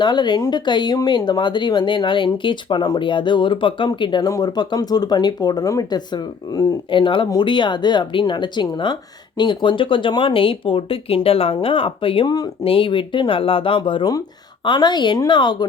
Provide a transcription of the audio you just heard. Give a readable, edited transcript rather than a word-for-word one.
என்னால் ரெண்டு கையுமே இந்த மாதிரி வந்து என்னால் என்கேஜ் பண்ண முடியாது. ஒரு பக்கம் கிண்டணும், ஒரு பக்கம் சூடு பண்ணி போடணும், it is என்னால் முடியாது அப்படின்னு நினச்சிங்கன்னா நீங்கள் கொஞ்சம் கொஞ்சமாக நெய் போட்டு கிண்டலாங்க. அப்பையும் நெய் விட்டு நல்லா தான் வரும். ஆனால் என்ன ஆகும்?